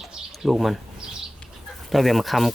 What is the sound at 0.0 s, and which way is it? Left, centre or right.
Bird, centre.